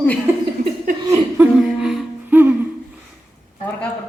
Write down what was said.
ഓർക്കാപ്പുറത്ത്.